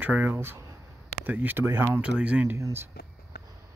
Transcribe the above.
Trails that used to be home to these Indians.